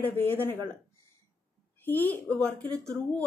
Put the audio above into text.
വേദനകൾ ഈ വർക്കിൽ ത്രൂ.